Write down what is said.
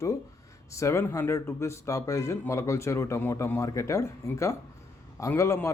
To 700 rupees top price in Molakala Cheruvu tomato market yard. ఇంకా అంగళ్ళ.